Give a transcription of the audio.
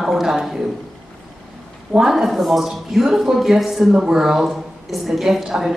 O'Donoghue. One of the most beautiful gifts in the world is the gift of an